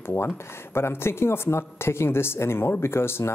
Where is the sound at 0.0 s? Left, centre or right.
Left.